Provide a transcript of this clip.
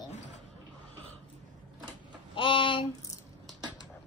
And.